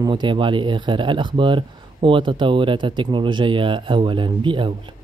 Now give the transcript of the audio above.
المتابعة لآخر الأخبار والتطورات التكنولوجية أولا بأول.